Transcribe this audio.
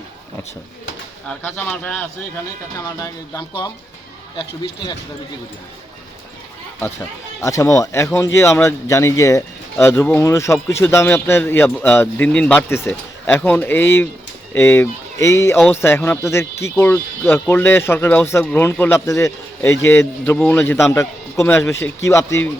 আচ্ছা। আর কাঁচামালটা আছে এখানে, কাঁচামালটা দাম কম, 120 টাকা 100 টাকা বিক্রি করি আমরা। আচ্ছা আচ্ছা মামা, এখন যে আমরা জানি যে দ্রব্যমূল্য সব কিছুর দামই আপনার দিন দিন বাড়তেছে, এখন এই অবস্থায় এখন আপনাদের কি করলে সরকার ব্যবস্থা গ্রহণ করলে আপনাদের এই যে দ্রব্যমূল্যের যে দামটা কমে আসবে, সে কি আপনি?